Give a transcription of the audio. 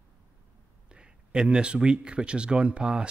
In this week which has gone past,